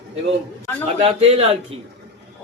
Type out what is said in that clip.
এবং সাদা তেল আর ঘি।